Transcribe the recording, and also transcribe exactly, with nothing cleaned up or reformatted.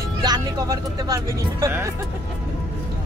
Journey cover করতে পারবে কিনা। হ্যাঁ।